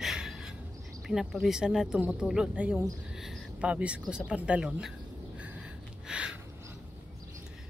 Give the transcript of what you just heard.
Pinapawisan na, tumutulo na yung pawis ko sa pantalon.